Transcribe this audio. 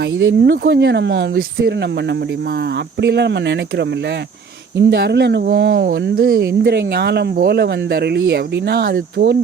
இதை இன்னும் கொஞ்சம் நம்ம விஸ்தீர்ணம் பண்ண முடியுமா, அப்படிலாம் நம்ம நினைக்கிறோம்ல. இந்த அருள் அனுபவம் வந்து இந்திர ஞாலம் போல வந்தருளி அப்படின்னா அது.